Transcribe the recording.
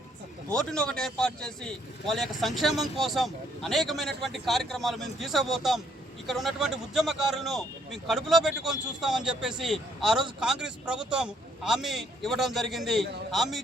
బోర్డును ఒకటి ఏర్పాటు చేసి వాళ్ళ యొక్క సంక్షేమం కోసం అనేకమైనటువంటి కార్యక్రమాలు మేము తీసుకుపోతాం, ఇక్కడ ఉన్నటువంటి ఉద్యమకారులను మేము కడుపులో పెట్టుకొని చూస్తామని చెప్పేసి ఆ రోజు కాంగ్రెస్ ప్రభుత్వం హామీ ఇవ్వడం జరిగింది. హామీ.